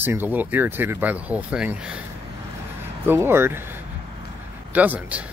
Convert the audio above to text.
Seems a little irritated by the whole thing. The Lord doesn't.